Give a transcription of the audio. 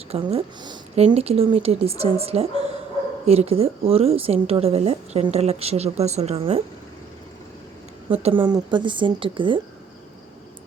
இருக்காங்க. 2 கிலோமீட்டர் டிஸ்டன்ஸில் இருக்குது. ஒரு சென்ட்டோட விலை 2.5 லட்சம் ரூபாய் சொல்கிறாங்க. மொத்தமாக 30 சென்ட் இருக்குது.